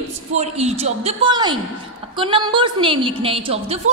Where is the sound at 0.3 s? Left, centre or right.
Centre.